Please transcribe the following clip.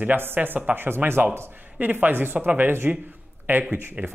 Ele acessa taxas mais altas. E ele faz isso através de equity, ele